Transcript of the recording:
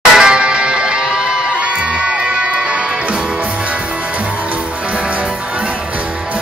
(no speech)